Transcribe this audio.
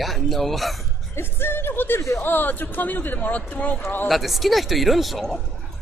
や、普通にホテルで、ああ、ちょっと髪の毛でも洗ってもらおうかな。だって好きな人いるんでしょ？